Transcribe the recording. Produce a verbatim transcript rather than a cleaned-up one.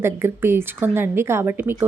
దగ్గరికి పీల్చుకుందండి. కాబట్టి మీకు.